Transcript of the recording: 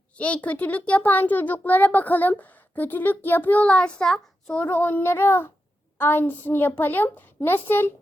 Kötülük yapan çocuklara bakalım. Kötülük yapıyorlarsa sonra onlara aynısını yapalım. Nasıl?